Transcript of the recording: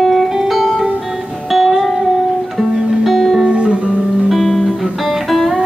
(no speech)